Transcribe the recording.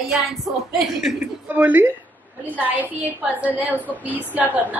And so many. बोली? बोली life ही एक पजल है, उसको पीस क्या करना।